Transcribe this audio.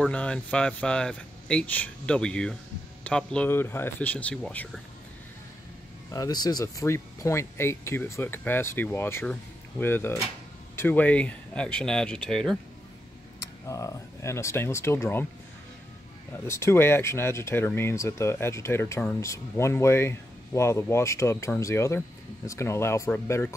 4955HW Topload High Efficiency Washer. This is a 3.8 cubic foot capacity washer with a two-way action agitator and a stainless steel drum. This two-way action agitator means that the agitator turns one way while the wash tub turns the other. It's going to allow for a better